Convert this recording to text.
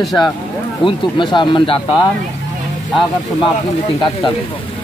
Untuk masa mendatang agar semakin ditingkatkan.